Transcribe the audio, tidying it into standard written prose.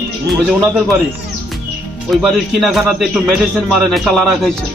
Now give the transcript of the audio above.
ওই যে ওনাদের বাড়ি, ওই বাড়ির কিনাখানাতে একটু মেডিসিন মারেন, একটা লাড়া খাইছে।